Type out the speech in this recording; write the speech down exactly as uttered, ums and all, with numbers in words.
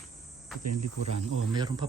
Ito yung likuran. Oh, meron pa.